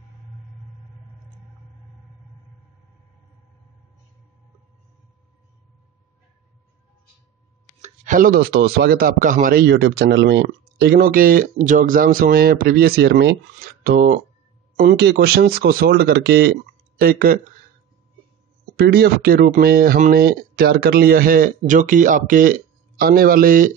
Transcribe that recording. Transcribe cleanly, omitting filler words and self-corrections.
Hello दोस्तों, स्वागत है आपका हमारे यूट्यूब चैनल में। इग्नू के जो एग्ज़ाम्स हुए हैं प्रीवियस ईयर में, तो उनके क्वेश्चंस को सोल्व करके एक पीडीएफ के रूप में हमने तैयार कर लिया है, जो कि आपके आने वाले।